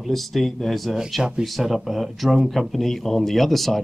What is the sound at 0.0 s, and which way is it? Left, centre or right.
Speech, centre.